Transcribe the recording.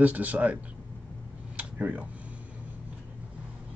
This decide. Here we go.